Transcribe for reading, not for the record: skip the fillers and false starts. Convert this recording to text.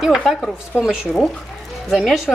И вот так с помощью рук замешиваем.